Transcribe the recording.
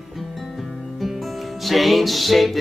Change the shape.